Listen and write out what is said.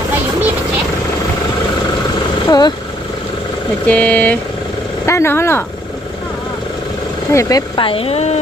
Để chê ta nó lọ. Hay bé bay.